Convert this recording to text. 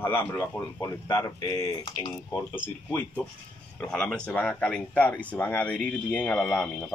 Alambres lo va a conectar en cortocircuito. Los alambres se van a calentar y se van a adherir bien a la lámina.